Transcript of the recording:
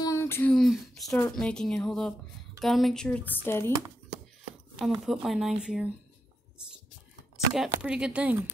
Going to start making it. Hold up. Gotta make sure it's steady. I'm gonna put my knife here. It's got a pretty good thing.